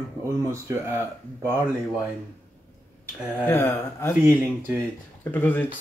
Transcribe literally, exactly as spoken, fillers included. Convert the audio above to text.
Almost to a barley wine uh, Yeah, I, feeling to it. Because it's.